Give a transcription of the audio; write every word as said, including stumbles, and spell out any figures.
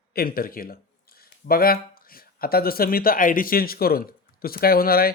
Enter केलं. बघा, आता जसं मी तर I D change करून तसं काय होणार आहे?